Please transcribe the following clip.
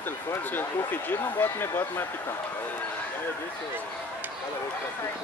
Telefone, se eu fedido, não bota, me bota mais pitão. Eu disse,